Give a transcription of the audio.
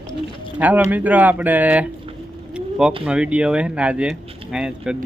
ચાલો મિત્રો, આપણે પોકનો વિડીયો હવે ને આજે અહીંયા જ કરી.